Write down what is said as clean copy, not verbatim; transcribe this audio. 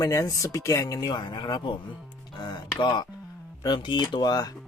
Dominant Spriggan กันดีกว่านะครับผม ก็ เริ่มที่ตัว